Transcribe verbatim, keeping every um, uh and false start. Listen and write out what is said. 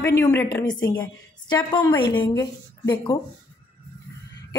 पे numerator missing है। Step हम वही लेंगे, देखो।